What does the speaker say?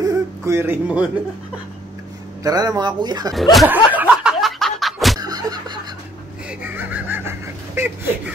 Kuya Raymond. Tara na mga kuya.